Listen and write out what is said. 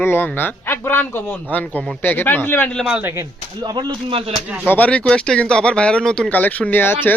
Long না? একবার uncommon. Uncommon packet মাল। বান্ডিলে বান্ডিলে মাল দেখেন, আবার নতুন মাল চলে আসছে। সবার রিকোয়েস্টে কিন্তু আবার ভাইয়ারা নতুন কালেকশন নিয়ে আছে।